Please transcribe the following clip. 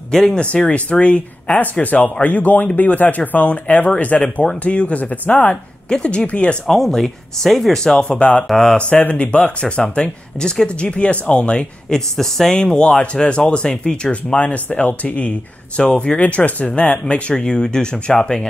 Getting the Series 3, ask yourself, are you going to be without your phone ever? Is that important to you? Because if it's not, get the GPS only, save yourself about 70 bucks or something, and just get the GPS only. It's the same watch. It has all the same features minus the LTE. So if you're interested in that, make sure you do some shopping.